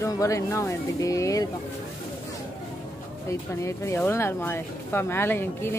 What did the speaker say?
போல இன்னும் அவன் எடுத்துக்கிட்டே இருக்கான். வெயிட் பண்ணி வெயிட் பண்ணி எவ்வளோ நேரமா இப்போ மேலே என் கீழே.